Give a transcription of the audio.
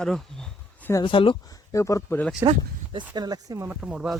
আৰু চিনাৰী চালোঁ, এই ওপৰত বঢ়িয়া লাগছে না? কেনে লাগছে? মই মাত্ৰ মৰবা।